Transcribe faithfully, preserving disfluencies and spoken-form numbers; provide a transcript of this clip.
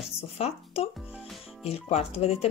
Terzo fatto, il quarto, vedete.